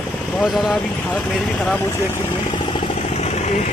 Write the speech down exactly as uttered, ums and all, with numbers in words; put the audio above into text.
बहुत ज़्यादा अभी हालत मेरी भी ख़राब हो चुकी है एक्चुअली में, क्योंकि।